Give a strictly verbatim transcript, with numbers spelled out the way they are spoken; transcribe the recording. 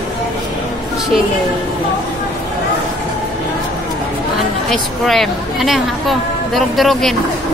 Chili. Ano, ice cream. Ano, ako, durog-durugin.